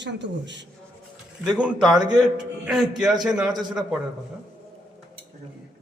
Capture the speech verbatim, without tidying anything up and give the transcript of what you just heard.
শান্ত ঘোষ। দেখুন, টার্গেট কে আছে না আছে সেটা পরের কথা।